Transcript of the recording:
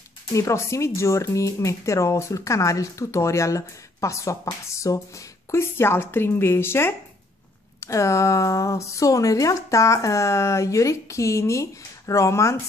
Nei prossimi giorni metterò sul canale il tutorial passo a passo. Questi altri invece sono in realtà gli orecchini Romance.